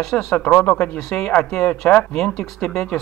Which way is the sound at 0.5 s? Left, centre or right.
Left.